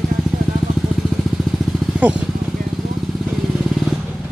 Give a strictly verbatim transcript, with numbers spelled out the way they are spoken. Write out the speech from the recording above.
โอ้